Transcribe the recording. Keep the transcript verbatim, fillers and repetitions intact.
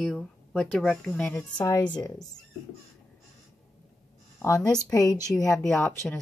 You what the recommended size is. On this page, you have the option of